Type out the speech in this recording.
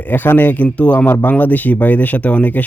এখানে কিন্তু আমার বাংলাদেশি ভাইদের সাথে অনেকের।